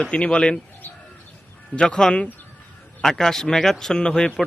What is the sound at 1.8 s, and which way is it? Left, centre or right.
Speech, centre.